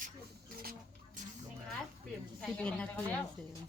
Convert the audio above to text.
11 นาทีเสือ